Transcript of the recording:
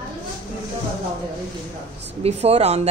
Before on the.